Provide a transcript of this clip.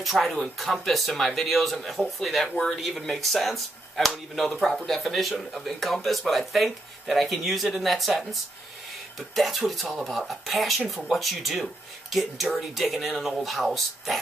Try to encompass in my videos, and hopefully that word even makes sense. I don't even know the proper definition of encompass, but I think that I can use it in that sentence. But that's what it's all about, a passion for what you do. Getting dirty, digging in an old house.